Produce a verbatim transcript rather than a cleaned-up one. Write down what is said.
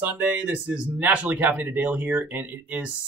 Sunday. This is Naturally Caffeinated Dale here, and it is